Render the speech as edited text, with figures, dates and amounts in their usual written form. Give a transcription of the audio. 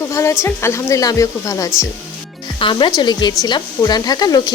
খুব ভালো আছেন। আলহামদুলিল্লাহ, আমিও খুব ভালো আছি। আমরা চলে গিয়েছিলাম পুরান ঢাকা লক্ষ্মী।